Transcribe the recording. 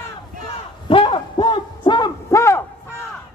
사법참사!